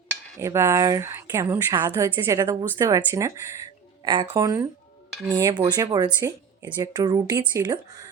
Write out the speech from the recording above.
এবার কেমন স্বাদ হয়েছে সেটা তো বুঝতে পারছি না। এখন নিয়ে বসে পড়েছি। এই যে একটু রুটি ছিল।